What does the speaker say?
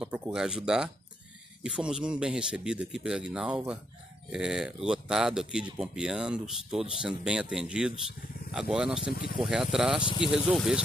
Para procurar ajudar. E fomos muito bem recebidos aqui pela Aguinalva, lotado aqui de pompianos, todos sendo bem atendidos. Agora nós temos que correr atrás e resolver esse